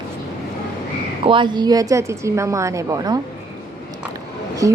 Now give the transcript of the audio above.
ကိုကရည်ရွယ်ချက်ကြီးကြီးမားမားနဲ့ပေါ့နော်။